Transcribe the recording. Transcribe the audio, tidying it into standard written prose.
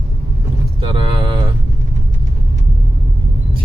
तर.